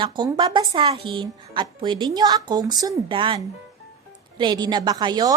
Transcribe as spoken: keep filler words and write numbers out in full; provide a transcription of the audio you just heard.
Akong babasahin at pwede nyo akong sundan. Ready na ba kayo?